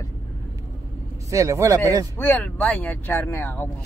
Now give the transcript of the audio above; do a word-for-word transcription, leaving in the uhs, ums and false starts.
Se le fue la pereza. Me Fui al baño a echarme agua.